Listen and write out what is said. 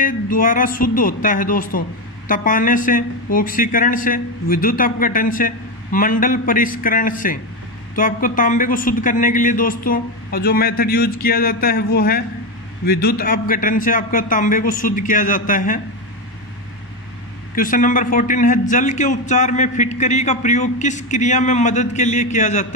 द्वारा शुद्ध होता है दोस्तों? तपाने से, ऑक्सीकरण से, विद्युत अपघटन से, मंडल परिष्करण से। तो आपको तांबे को शुद्ध करने के लिए दोस्तों और जो मेथड यूज किया जाता है वो है विद्युत अपघटन से आपका तांबे को शुद्ध किया जाता है। क्वेश्चन नंबर 14 है, जल के उपचार में फिटकरी का प्रयोग किस क्रिया में मदद के लिए किया जाता है?